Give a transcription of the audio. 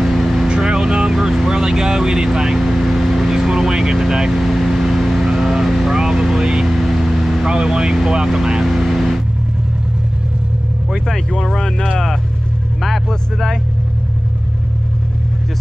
Trail numbers, where they go, anything. We're just gonna wing it today. Probably won't even pull out the map. What do you think? You wanna run mapless today? Just